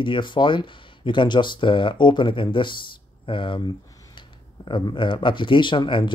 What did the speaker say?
PDF file, you can just open it in this application and